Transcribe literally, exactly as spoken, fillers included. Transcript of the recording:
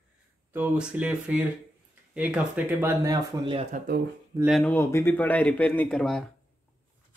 तो उसके लिए फिर एक हफ्ते के बाद नया फ़ोन लिया था। तो लेनोवो अभी भी पड़ा है, रिपेयर नहीं करवाया।